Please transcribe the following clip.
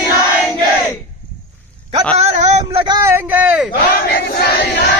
कतार हम लगाएंगे।